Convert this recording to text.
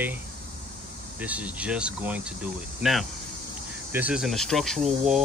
This is just going to do it. Now, this isn't a structural wall.